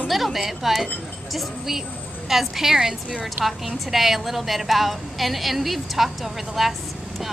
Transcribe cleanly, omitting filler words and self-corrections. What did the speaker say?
A little bit, but just we, as parents, we were talking today a little bit about, and we've talked over the last